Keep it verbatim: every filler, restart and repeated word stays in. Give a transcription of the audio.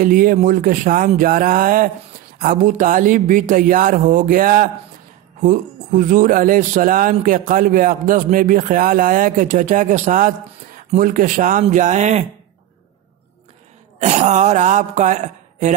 लिए मुल्क शाम जा रहा है। अबू तालिब भी तैयार हो गया। हुजूर अलैहिस्सलाम के क़ल्ब अक़दस में भी ख़याल आया कि चचा के साथ मुल्क शाम जाएं और आपका।